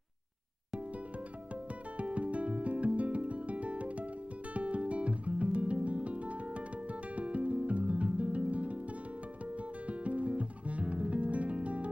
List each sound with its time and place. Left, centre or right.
2.0 s music: right
9.8 s music: right